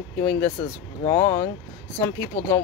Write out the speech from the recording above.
Doing this is wrong. Some people don't.